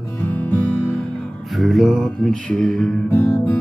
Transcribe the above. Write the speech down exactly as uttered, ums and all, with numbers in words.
Fylder op min sjæl.